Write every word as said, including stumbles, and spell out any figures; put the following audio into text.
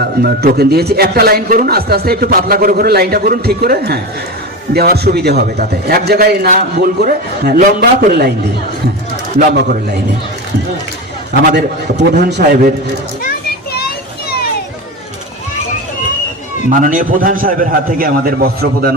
Token দিয়েছি। একটা line করুন, আস্তে আস্তে একটু পাতলা করে করে লাইনটা করুন, ঠিক করে, হ্যাঁ, দেওয়ার সুবিধে হবে তাতে। এক জায়গায় না গোল করে, হ্যাঁ, লম্বা করে লাইন দিন, হ্যাঁ, লম্বা করে লাইন দিন। আমাদের প্রধান সাহেবের, মাননীয় প্রধান সাহেবের হাত থেকে আমাদের বস্ত্র প্রদান।